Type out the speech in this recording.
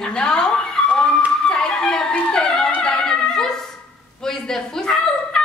Genau. Und zeig mir bitte noch deinen Fuß. Wo ist der Fuß?